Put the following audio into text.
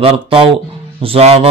तौ, ज़ा।